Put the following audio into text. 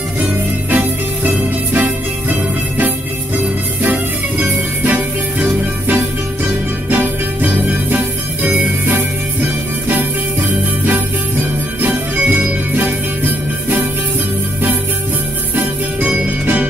(no speech)